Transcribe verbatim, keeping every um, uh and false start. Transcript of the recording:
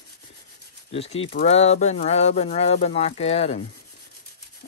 Just keep rubbing, rubbing, rubbing like that, and